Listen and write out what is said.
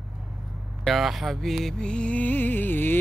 يا حبيبي.